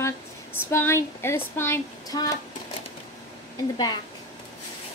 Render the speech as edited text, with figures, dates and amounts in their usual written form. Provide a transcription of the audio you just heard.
Spine, and the spine, top, and the back.